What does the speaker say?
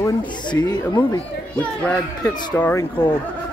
And see a movie with Brad Pitt starring called